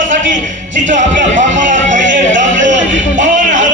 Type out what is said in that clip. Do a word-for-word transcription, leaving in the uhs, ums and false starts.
साठी जिथं आपल्या बापाला पहिले दाबलं, भावानं.